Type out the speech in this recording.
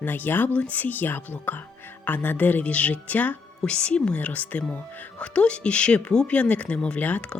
На яблунці яблука, а на дереві життя усі ми ростемо. Хтось іще пуп'яник немовлятко.